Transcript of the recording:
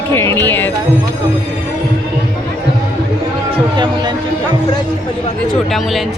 खेळणी आहेत. छोट्या मुलांची. म्हणजे छोट्या मुलांची.